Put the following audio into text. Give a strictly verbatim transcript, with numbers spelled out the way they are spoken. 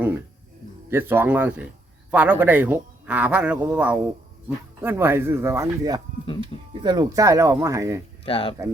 เจ็ดสองว่าจังซี่ฟาดเราก็ได้หกห้าพันแล้วก็บ่เอาเงินมาให้ซื้อสว่างเสียที่แต่ลูกชายเราเอามาให้ ครับ